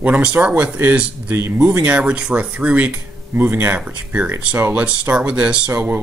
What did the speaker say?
What I'm going to start with is the moving average for a 3-week moving average period. So let's start with this. So